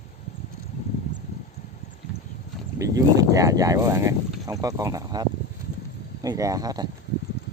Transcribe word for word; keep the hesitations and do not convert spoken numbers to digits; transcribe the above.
Bị dướng cái chà dài quá bạn ơi, không có con nào hết, nó ra hết rồi.